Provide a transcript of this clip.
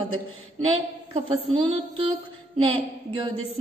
Ne kafasını unuttuk, ne gövdesini.